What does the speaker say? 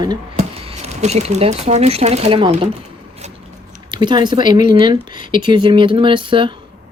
Bu şekilde. Sonra 3 tane kalem aldım. Bir tanesi bu Emily'nin 227 numarası.